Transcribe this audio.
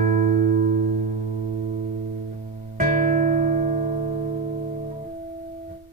(no speech)